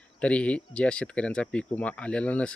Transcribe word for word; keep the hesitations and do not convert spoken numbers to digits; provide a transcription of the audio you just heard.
तरीही ज्या शेतकऱ्यांचा पीक विमा आलेला नसेल.